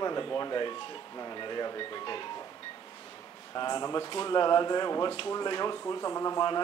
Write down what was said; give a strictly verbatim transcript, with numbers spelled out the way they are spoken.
அந்த பாண்ட் ஆயிடுச்சு. நாங்கள் நிறையா அப்படியே போயிட்டே இருக்கோம். நம்ம ஸ்கூலில், அதாவது ஒவ்வொரு ஸ்கூல்லையும் ஸ்கூல் சம்மந்தமான.